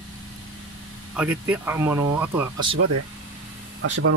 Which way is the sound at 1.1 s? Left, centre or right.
Centre.